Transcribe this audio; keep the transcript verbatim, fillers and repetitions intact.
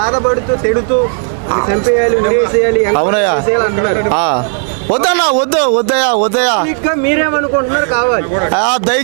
బాధపడుతూ తిడుతూ చంపేయాలి, ఉరేసేయాలి, అవునయ్యా. చేసేయాలి అంటున్నారు. ఆ. వద్దన్నా, వద్దు, వద్దయ్యా, వద్దయ్యా. ఇంకా మీరేమనుకుంటున్నారు కావాలి? ఆ, దయ.